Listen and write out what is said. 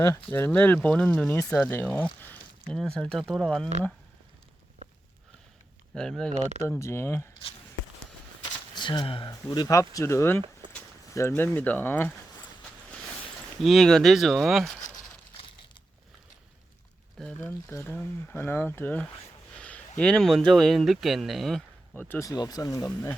열매를 보는 눈이 있어야 돼요. 얘는 살짝 돌아갔나? 열매가 어떤지. 자, 우리 밥줄은 열매입니다. 이해가 되죠? 따란 따란 하나 둘. 얘는 먼저, 얘는 늦게 했네. 어쩔 수가 없었는가 보네.